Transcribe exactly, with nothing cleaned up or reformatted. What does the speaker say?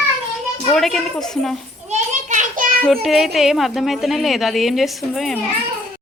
గోడకి ఎందుకు వస్తున్నావు? రొట్టె అయితే ఏం అర్థమైతేనే లేదు, అది ఏం చేస్తుందో ఏమో.